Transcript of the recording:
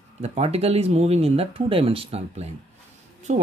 The particle is moving in the two-dimensional plane. So